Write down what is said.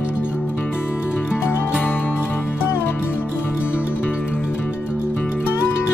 (no speech)